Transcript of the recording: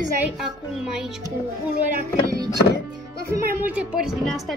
Acum aici cu culori acrilice. Va fi mai multe părți din asta.